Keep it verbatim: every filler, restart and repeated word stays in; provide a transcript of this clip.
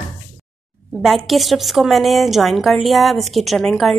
Back की strips को मैंने ज्वाइन कर लिया है। अब इसकी ट्रिमिंग कर।